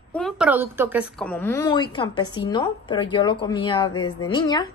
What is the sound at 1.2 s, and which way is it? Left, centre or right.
A woman's voice, centre.